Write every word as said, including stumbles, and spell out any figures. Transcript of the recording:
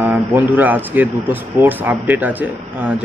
বন্ধুরা, আজকে দুটো স্পোর্টস আপডেট আছে।